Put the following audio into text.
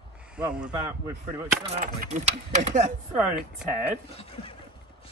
Well, we're pretty much done, aren't we? Throwing it, Ted.